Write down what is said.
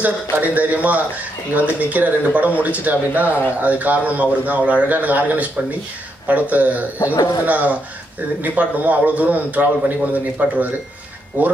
அப்படின்னு தைரியமாக இங்கே வந்து நிற்கிற ரெண்டு படம் முடிச்சிட்டேன் அப்படின்னா அது காரணம் அவர் தான். அவ்வளோ அழகாக எனக்கு ஆர்கனைஸ் பண்ணி படத்தை எங்கே வந்து நான் நிப்பாட்டணுமோ அவ்வளோ தூரம் ட்ராவல் பண்ணி கொண்டு வந்து நிப்பாட்டுவார். ஒரு